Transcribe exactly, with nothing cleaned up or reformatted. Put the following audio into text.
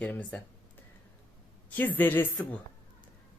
Yerimize. Ki zerresi bu.